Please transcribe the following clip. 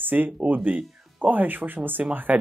C ou D. Qual resposta você marcaria?